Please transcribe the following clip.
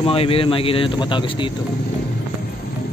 Mga kaibigan, makikita nyo tumatagas dito.